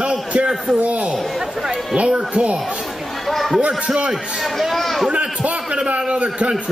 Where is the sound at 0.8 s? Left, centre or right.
Right.